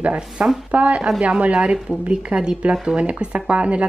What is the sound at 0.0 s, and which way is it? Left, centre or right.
Speech, right.